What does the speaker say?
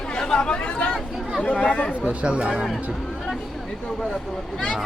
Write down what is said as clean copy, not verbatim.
Special जागा आमची.